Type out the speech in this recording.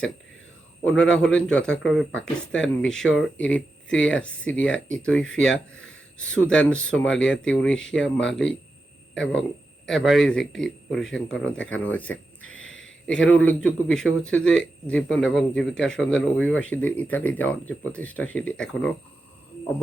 অন্যরা হলেন যথাক্রমে পাকিস্তান, মিশর, Eritrea, Syria, Ethiopia, Sudan, Somalia, Tunisia, Mali এবং এভারেজ একটি পরিসংখ্যানও দেখানো হয়েছে। এখানে উল্লেখযোগ্য বিষয় হচ্ছে যে জীবন এবং জীবিকার সন্ধানে অভিবাসীদের ইতালি যাওয়ার যে প্রচেষ্টা সেটি এখনও।